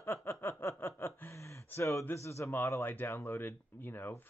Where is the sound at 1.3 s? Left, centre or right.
Left.